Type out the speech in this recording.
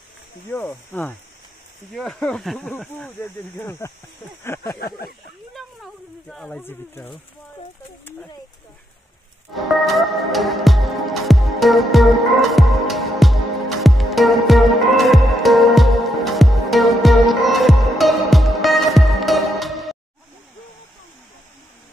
यो। यो अलैँचीभित्र हो।